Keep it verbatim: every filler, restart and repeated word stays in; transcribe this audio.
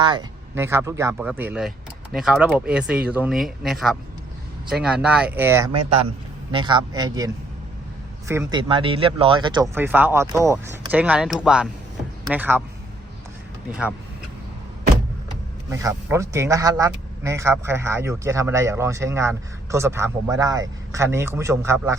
นะครับ ทุกอย่างปกติเลยนะครับ ระบบ AC อยู่ตรงนี้นะครับ ใช้งานได้แอร์ไม่ตันนะครับแอร์เย็น ฟิล์มติดมาดีเรียบร้อยกระจกไฟฟ้าออโต้ใช้งานได้ทุกบานนะครับ นี่ครับ นี่ครับรถเก๋งกระทัดรัดนะครับใครหาอยู่เกียร์ธรรมดาอยากลองใช้งานโทรสอบถามผมมาได้ คันนี้คุณผู้ชมครับรา